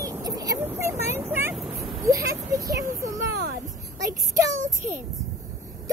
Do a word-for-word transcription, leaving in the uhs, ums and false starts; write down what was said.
If you ever play Minecraft, you have to be careful for mobs, like skeletons.